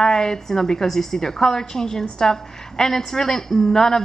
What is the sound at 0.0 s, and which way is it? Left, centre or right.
A woman's voice, left.